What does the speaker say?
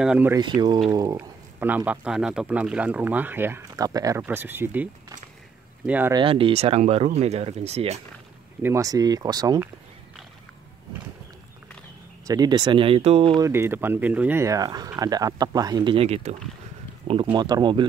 Akan mereview penampakan atau penampilan rumah ya, KPR bersubsidi. Ini area di Serang Baru, Mega Regency ya. Ini masih kosong. Jadi desainnya itu di depan pintunya ya ada atap lah intinya gitu. Untuk motor mobil.